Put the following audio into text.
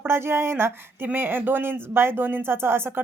कपडा जे आहे ना, ते मी 2 इंच बाय 2 इंचाचा असं कट.